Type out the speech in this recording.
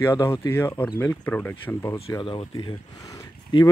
ज़्यादा होती है और मिल्क प्रोडक्शन बहुत ज़्यादा होती है। इवन।